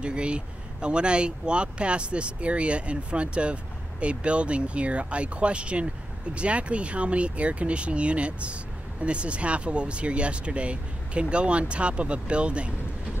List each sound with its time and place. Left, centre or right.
0.0 s speech: right